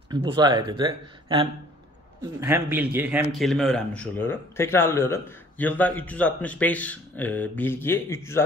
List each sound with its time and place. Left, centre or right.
0.1 s speech: centre